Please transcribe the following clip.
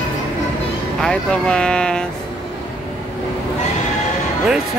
Hi, Thomas. Where is